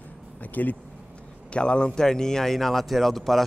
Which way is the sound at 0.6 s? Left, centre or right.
Left.